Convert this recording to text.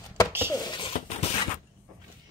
Okay.